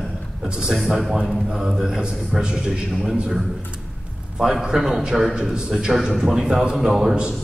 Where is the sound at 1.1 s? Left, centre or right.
Centre.